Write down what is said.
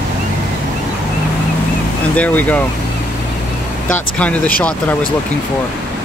And there we go. That's kind of the shot that I was looking for.